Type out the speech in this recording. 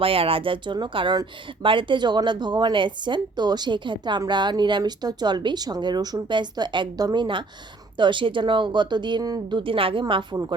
আর রাজার জন্য, কারণ বাড়িতে জগন্নাথ ভগবান এসছেন, তো সেই ক্ষেত্রে আমরা নিরামিষ তো চলবেই, সঙ্গে রসুন পেঁয়াজ তো একদমই না। তো সেই জন্য গতদিন দুদিন আগে মা ফোন করে।